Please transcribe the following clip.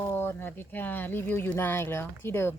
นสวัสดีค่ะ รีวิวอยู่นาอีกแล้ว ที่เดิม